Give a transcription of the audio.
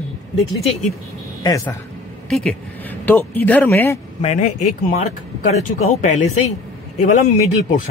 देख लीजिए ऐसा, ठीक है। तो इधर में मैंने एक मार्क कर चुका हूं पहले से ही, ये वाला मिडिल पोर्शन।